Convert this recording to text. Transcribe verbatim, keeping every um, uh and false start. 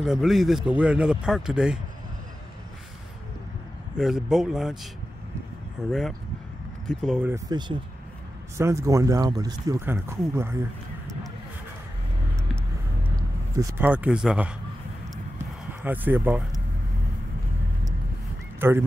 Not gonna believe this, but we're at another park today. There's a boat launch, a ramp, people over there fishing. Sun's going down, but it's still kind of cool out here. This park is, uh, I'd say about thirty